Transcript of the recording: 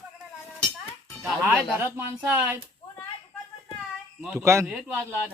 हाय, घरात माणसं आहेत. मग दुकान? एक वाजला.